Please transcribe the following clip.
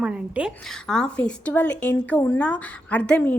అంటే ఆ ఫెస్టివల్ వెనుక ఉన్న అర్థం.